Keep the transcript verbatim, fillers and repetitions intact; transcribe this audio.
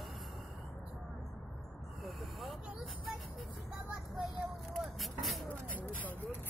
Ну, спроси, шоколадку я у него.